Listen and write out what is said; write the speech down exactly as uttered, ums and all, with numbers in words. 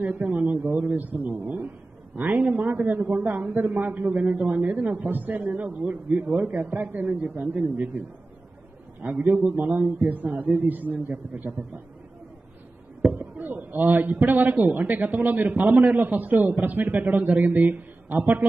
అయితే మనం గౌరవిస్తున్నామో ఆయన మాట వినకుండా అందరి మాటలు వినటం అనేది నాకు ఫస్ట్ టైం నేను వర్క్ అట్రాక్ట్ అయినని చెప్పి అంతే నేను చెప్పింది. ఆ వీడియో మళ్ళా నేను తీస్తాను, అదే తీసిందని చెప్పట చెప్పట్లా. ఇప్పుడు ఆ, ఇప్పటి వరకు అంటే గతంలో మీరు పలమనేరులో first press meet పెట్టడం జరిగింది. అప్పట్లో.